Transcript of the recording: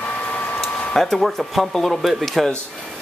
I have to work the pump a little bit because